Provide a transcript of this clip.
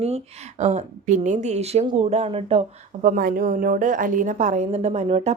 പിന്നെയും ദേഷ്യം കൂടാണ് കേട്ടോ. അപ്പോൾ മനുവിനോട് അലീന പറയുന്നുണ്ട്, മനുവേട്ടാ.